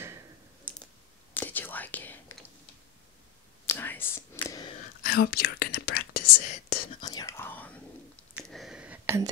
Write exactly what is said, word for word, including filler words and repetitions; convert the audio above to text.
Did you like it? Nice. I hope you're gonna practice it on your own. And